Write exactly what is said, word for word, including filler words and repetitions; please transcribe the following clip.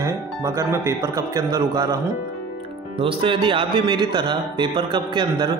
हैं, मगर मैं पेपर कप के अंदर उगा रहा हूँ। दोस्तों, यदि आप भी मेरी तरह पेपर कप के अंदर।